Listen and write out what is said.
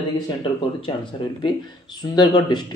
ଦେଇକି ସେଣ୍ଟର କରୁଛି, answer will be Sundargarh district.